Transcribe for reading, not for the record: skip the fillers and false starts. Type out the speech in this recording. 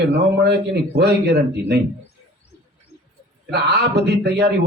ન મળે કે એની કોઈ ગેરંટી નહીં. એટલે આ બધી તૈયારી.